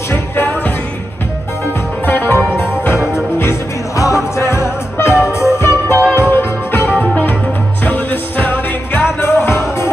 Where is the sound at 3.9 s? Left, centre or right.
Left.